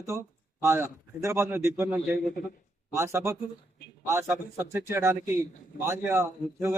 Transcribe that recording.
ఆ హైదరాబాద్ లో దిగ్బంధం చేయబోతున్నాం. ఆ సభకు సక్సెస్ చేయడానికి మాదిగ ఉద్యోగ.